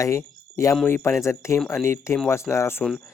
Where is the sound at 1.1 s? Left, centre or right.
Left.